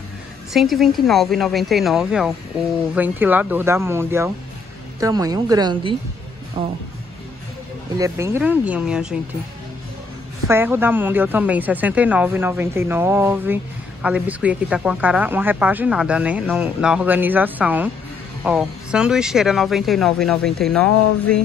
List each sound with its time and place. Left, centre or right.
0.5 s a woman's voice: centre
8.0 s speech: centre
10.5 s a woman's voice: centre